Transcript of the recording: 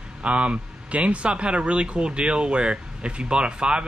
GameStop had a really cool deal where if you bought a